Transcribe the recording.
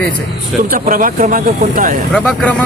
तुमचा प्रभाग क्रमांक कोणता आहे? प्रभाग क्रमांक.